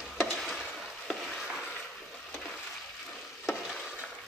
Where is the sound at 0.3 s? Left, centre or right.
Centre.